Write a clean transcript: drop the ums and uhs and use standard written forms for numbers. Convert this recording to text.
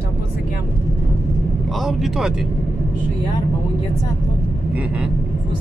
Sau cum se cheamă? Au de toate. Și iarbă, au înghețat tot.